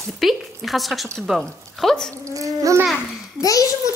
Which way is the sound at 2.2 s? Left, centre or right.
Right.